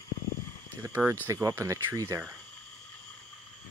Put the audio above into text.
See the birds, they go up in the tree there.